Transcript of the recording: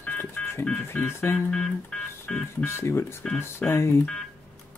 Just change a few things so you can see what it's going to say.